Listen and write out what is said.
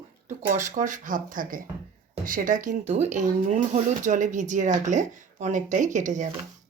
একটু কষকষ ভাব থাকে, সেটা কিন্তু এই নুন হলুদ জলে ভিজিয়ে রাখলে অনেকটাই কেটে যাবে।